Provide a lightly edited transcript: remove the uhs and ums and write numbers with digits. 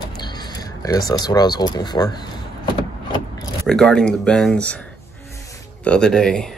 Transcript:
I guess that's what I was hoping for. Regarding the bends, the other day.